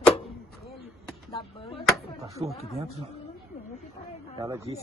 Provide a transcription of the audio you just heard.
Dele, dá banho. O cachorro aqui dentro. Ela disse.